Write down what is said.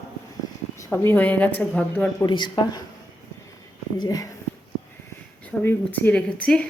সবই হয়ে গেছে, ঘর দুয়ার পরিষ্কার, এই যে সবই গুছিয়ে রেখেছি।